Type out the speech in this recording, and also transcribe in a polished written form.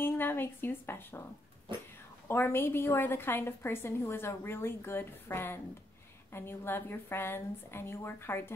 That makes you special. Or maybe you are the kind of person who is a really good friend and you love your friends and you work hard to